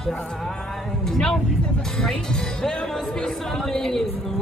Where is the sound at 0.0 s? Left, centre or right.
Centre.